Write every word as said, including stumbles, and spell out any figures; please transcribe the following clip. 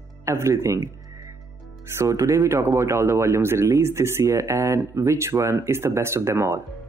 everything. So today we talk about all the volumes released this year and which one is the best of them all.